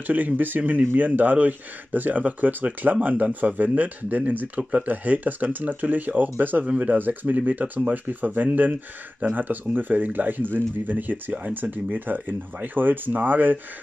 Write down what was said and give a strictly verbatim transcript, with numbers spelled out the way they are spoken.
Natürlich ein bisschen minimieren dadurch, dass ihr einfach kürzere Klammern dann verwendet, denn in Siebdruckplatte hält das Ganze natürlich auch besser. Wenn wir da sechs Millimeter zum Beispiel verwenden, dann hat das ungefähr den gleichen Sinn, wie wenn ich jetzt hier ein Zentimeter in Weichholz nagel.